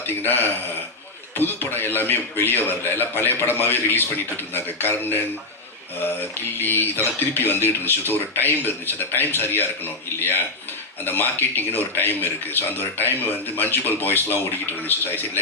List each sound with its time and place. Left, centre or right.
0.1 s speech: left
6.6 s speech: left